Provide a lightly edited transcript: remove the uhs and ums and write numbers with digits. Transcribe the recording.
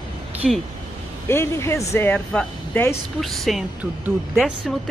Que ele reserva 10% do 13º.